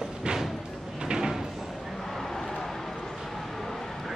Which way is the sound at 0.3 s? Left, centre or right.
Right.